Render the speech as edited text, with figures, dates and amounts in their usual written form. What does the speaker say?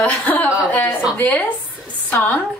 Of this song.